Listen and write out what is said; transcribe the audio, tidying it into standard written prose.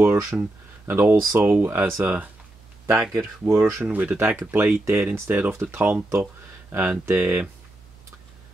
Version, and also as a dagger version with a dagger blade there instead of the tanto, and the